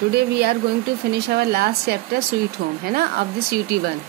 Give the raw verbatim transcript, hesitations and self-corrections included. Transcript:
Today we are going to finish our last chapter, Sweet Home, है ना, of this U T one.